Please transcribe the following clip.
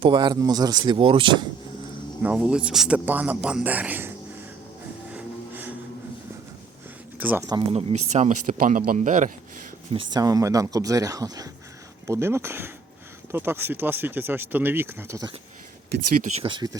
Повернемо зараз ліворуч на вулицю Степана Бандери. Казав, там воно місцями Степана Бандери, місцями Майдан Кобзаря. От будинок, то так світла світяться, ось то не вікна, то так підсвіточка світиться.